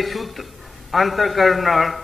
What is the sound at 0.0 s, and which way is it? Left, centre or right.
A man's voice, centre.